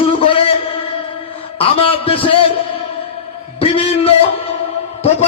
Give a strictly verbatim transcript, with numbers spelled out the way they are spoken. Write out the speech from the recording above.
শুরু করে আমার দেশের বিভিন্ন।